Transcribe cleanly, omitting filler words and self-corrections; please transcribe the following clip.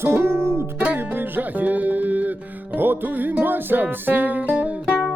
Суд приближає, готуємося всі.